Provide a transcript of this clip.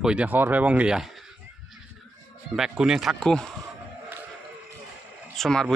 Hoide hobor pebonge ai. Bekkune thakko. Somar.